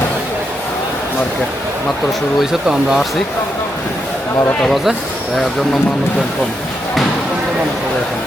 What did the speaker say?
Market মাত্র শুরু হয়েছে, তো আমরা আসছি 12টা বাজে, তাই জন্য মানুষজন কম, প্রচণ্ড মানুষ হবে এখানে।